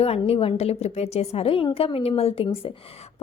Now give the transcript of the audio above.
అన్ని వంటలు ప్రిపేర్ చేశారు. ఇంకా మినిమల్ థింగ్స్.